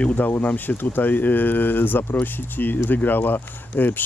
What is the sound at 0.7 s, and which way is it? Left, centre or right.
Speech, left.